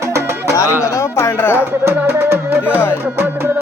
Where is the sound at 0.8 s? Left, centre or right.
Left.